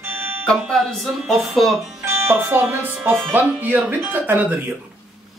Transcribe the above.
Comparison of performance of one year with another year.